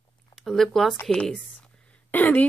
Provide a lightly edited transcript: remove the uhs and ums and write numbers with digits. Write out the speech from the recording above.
A lip gloss case. These